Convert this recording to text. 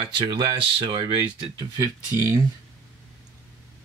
Watts or less, so I raised it to 15.